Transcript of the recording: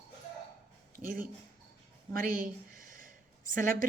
ఇది మరి. సెలబ్రిటీ.